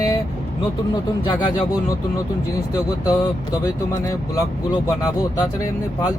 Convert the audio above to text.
নতুন নতুন জায়গা যাব, নতুন নতুন জিনিস দেখবো, তো তবেই তো মানে ব্লগগুলো বানাবো। তাছাড়া এমনি ফালতু।